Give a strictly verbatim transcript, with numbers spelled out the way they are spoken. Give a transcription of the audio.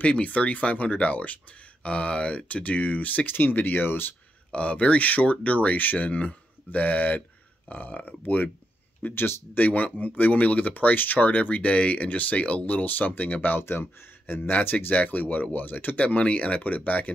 Paid me thirty-five hundred dollars uh, to do sixteen videos, uh, very short duration, that uh, would just, they want, they want me to look at the price chart every day and just say a little something about them. And that's exactly what it was. I took that money and I put it back in.